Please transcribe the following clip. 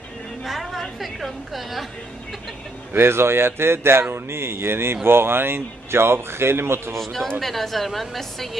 من فکر می‌کنم. رضایت درونی، یعنی واقعا این جواب خیلی متفاوته. وجدان به نظر من مثل.